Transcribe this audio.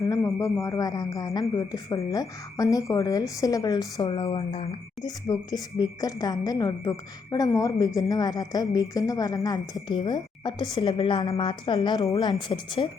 മുമ്പ് മോർ വരാൻ കാരണം ബ്യൂട്ടിഫുള്ളിൽ ഒന്നിൽ കൂടുതൽ സിലബിൾസ് ഉള്ളതുകൊണ്ടാണ്. This book is bigger than the notebook. ഇവിടെ മോർ ബിഗ് എന്ന് വരാത്തത് ബിഗ് എന്ന് പറയുന്ന അഡ്ജക്റ്റീവ് ഒറ്റ സിലബിളാണ്. മാത്രമല്ല, റൂൾ അനുസരിച്ച്.